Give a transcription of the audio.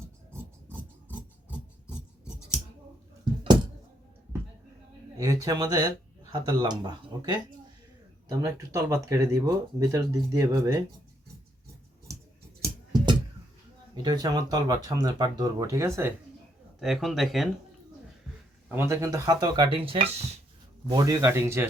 এই হচ্ছে আমাদের হাতের লম্বা। ওকে, তো আমরা একটু তলবাত কেটে দিব ভিতরের দিক দিয়ে এভাবে। এটা হচ্ছে আমার তলবাট, সামনের পাট ধরবো, ঠিক আছে। তো এখন দেখেন আমাদের কিন্তু হাতও কাটিং শেষ, বডিও কাটিং শেষ।